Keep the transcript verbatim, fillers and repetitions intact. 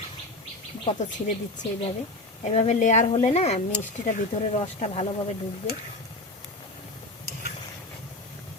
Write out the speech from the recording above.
কত ছিঁড়ে দিচ্ছে এইভাবে। এইভাবে লেয়ার হলে না মিষ্টিটা ভিতরে রসটা ভালোভাবে ঢুকবে।